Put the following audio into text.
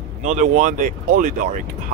Not the one, the oligarch.